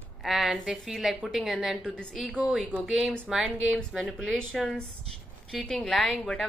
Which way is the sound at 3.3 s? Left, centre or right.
Centre.